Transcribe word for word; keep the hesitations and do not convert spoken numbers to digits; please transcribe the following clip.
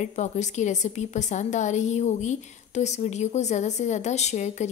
Pockets की recipe पसंद आ रही होगी तो इस वीडियो को ज़्यादा से ज़्यादा शेयर करिए।